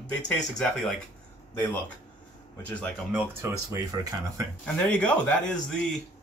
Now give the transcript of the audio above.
They taste exactly like they look, which is like a Milquetoast wafer kind of thing. And there you go. That is the